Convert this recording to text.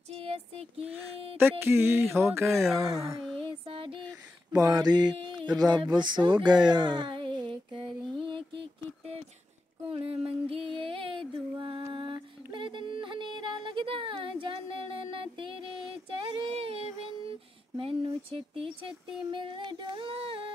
ते की हो गया? बारी रब सो गया। करिए की किते कुण मंगिए दुआ, मेरे दिन हनेरा लगदा जानन ना तेरे चेहरे बिन, मैनू छेती छेती मिल डोला।